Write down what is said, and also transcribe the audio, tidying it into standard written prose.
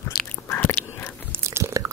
Maria.